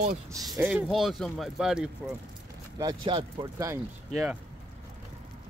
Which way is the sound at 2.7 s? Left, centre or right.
Centre.